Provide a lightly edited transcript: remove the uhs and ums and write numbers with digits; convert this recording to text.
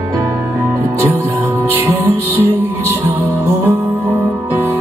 就当全是一场梦。